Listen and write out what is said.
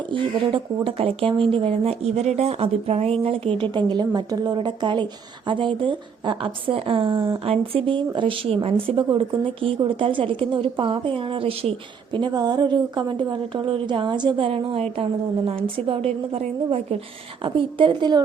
ഈ ഇവരുടെ കൂടെ കളിക്കാൻ വേണ്ടി വരുന്ന ഇവരുടെ അഭിപ്രായങ്ങൾ കേട്ടിട്ടെങ്കിലും മറ്റുള്ളവരുടെ കളി, അതായത് അൻസിബയും ഋഷിയും, അൻസിബ കൊടുക്കുന്ന കീ കൊടുത്താൽ ചലിക്കുന്ന ഒരു പാവയാണ് ഋഷി. പിന്നെ വേറൊരു കമൻറ്റ് പറഞ്ഞിട്ടുള്ള ഒരു രാജഭരണമായിട്ടാണ് തോന്നുന്നത് അൻസിബ അവിടെ ഇരുന്ന് പറയുന്നു ബാക്കി. അപ്പോൾ ഇത്തരത്തിലുള്ള.